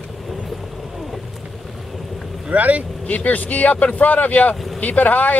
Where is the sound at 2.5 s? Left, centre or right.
Right.